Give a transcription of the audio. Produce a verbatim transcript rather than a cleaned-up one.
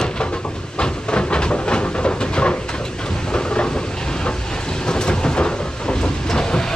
(no speech)